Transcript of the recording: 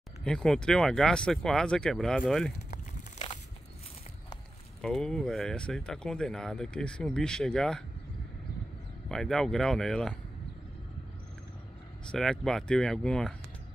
Encontrei uma garça com a asa quebrada, olha. Pô, velho, essa aí tá condenada. Que se um bicho chegar, vai dar o grau nela. Será que bateu em alguma?